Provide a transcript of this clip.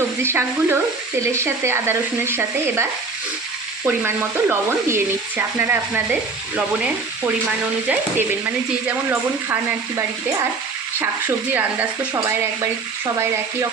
সবজি শাকগুলো তেলের সাথে আদা রসুনের সাথে এবার পরিমাণ মতো লবণ দিয়ে নিচ্ছে। আপনারা আপনাদের লবণের পরিমাণ অনুযায়ী দেবেন, মানে যে যেমন লবণ খান আর কি বাড়িতে। আর শাক সবজির আন্দাজ তো সবাইয়ের একবারই, সবাইয়ের একই।